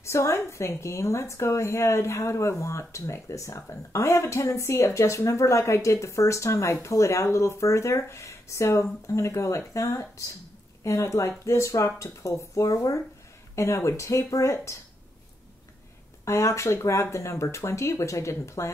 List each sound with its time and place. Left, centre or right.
0.0 s a woman's voice: left
16.3 s a woman's voice: left